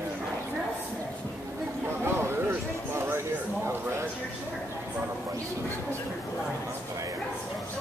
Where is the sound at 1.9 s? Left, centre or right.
Right.